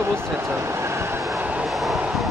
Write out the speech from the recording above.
Gewusst hätte.